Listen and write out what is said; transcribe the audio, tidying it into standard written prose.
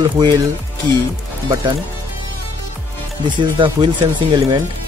Wheel key button. This is the wheel sensing element.